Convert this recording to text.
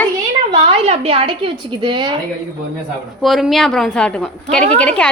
ஏன்னா வாயில அப்படி அடக்கி வச்சுக்குது? பொறுமையா சாப்பிடும். பொறுமையாக அப்புறம் சாப்பிட்டுக்குவோம். கிடைக்க கிடைக்க.